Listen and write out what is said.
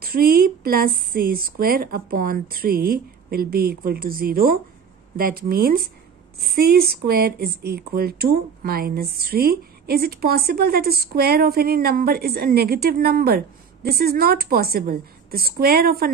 3 plus c square upon 3 will be equal to 0. That means c square is equal to minus 3. Is it possible that a square of any number is a negative number? This is not possible. The square of a